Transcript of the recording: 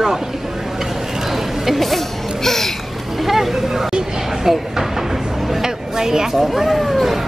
Oh, what are you asking for?